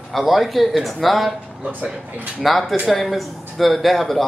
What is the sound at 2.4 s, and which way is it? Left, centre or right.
Speech, centre.